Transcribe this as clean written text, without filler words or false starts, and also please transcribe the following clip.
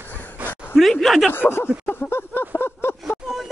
브레이크가 안 잡혀.